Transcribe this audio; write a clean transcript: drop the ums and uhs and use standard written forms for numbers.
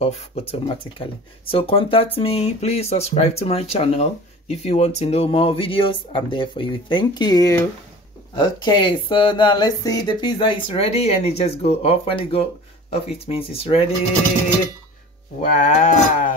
Off automatically. So contact me, please subscribe to my channel. If you want to know more videos, I'm there for you. Thank you. Okay, so now let's see, the pizza is ready and it just go off. When it go off, it means it's ready. Wow.